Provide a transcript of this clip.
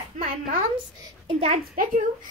My mom's and dad's bedroom.